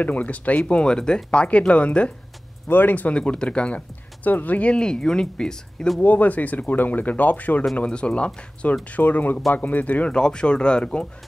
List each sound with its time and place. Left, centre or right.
0.0 s speech: left
0.6 s speech: left
2.7 s speech: left
3.2 s speech: centre
4.7 s speech: centre
5.9 s speech: left
7.7 s speech: left
8.9 s speech: left
10.1 s speech: centre